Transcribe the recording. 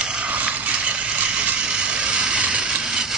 (no speech)